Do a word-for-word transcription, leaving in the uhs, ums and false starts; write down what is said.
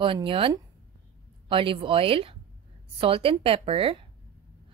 onion, olive oil, salt and pepper,